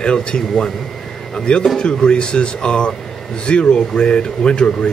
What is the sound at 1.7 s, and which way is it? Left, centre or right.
Speech, left.